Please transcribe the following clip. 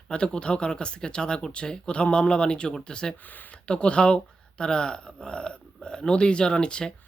নয়তো কোথাও কারো কাছ থেকে চাঁদা করছে, কোথাও মামলা বাণিজ্য করতেছে, তো কোথাও তারা নদী ইজারা নিচ্ছে।